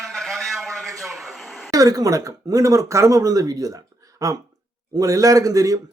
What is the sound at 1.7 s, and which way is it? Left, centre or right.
Speech, right.